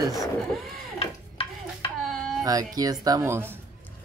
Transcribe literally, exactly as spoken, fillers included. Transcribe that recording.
Aquí estamos.